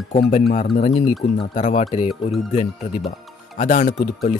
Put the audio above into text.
കൊമ്പന്മാർ നിറഞ്ഞു നിൽക്കുന്ന തറവാട്ടിലെ ഒരു ഉഗ്രൻ പ്രതിഭ. അതാണ് പുതുപ്പള്ളി.